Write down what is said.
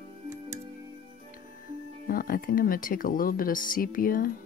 Now, I think I'm going to take a little bit of sepia.